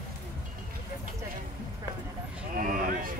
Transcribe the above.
Instead of throwing it up. Jeez.